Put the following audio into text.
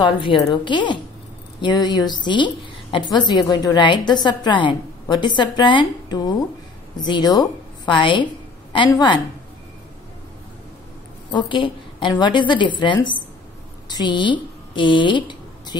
Solve here, okay? You see, at first we are going to write the subtrahend. What is subtrahend? 2, 0, 5 and 1. Okay, and what is the difference? 3, 8, 3.